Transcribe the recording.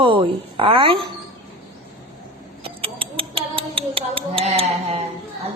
ওই আয়। হ্যাঁ হ্যাঁ।